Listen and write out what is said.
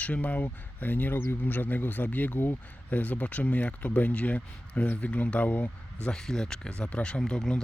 Trzymał, nie robiłbym żadnego zabiegu. Zobaczymy, jak to będzie wyglądało za chwileczkę. Zapraszam do oglądania.